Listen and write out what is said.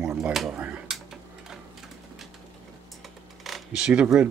More light over here. You see the red